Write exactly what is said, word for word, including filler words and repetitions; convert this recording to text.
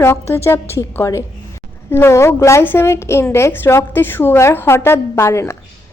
রক্তচাপ ঠিক করে। লো গ্লাইসেমিক ইন্ডেক্স, রক্তে সুগার হঠাৎ বাড়ে না।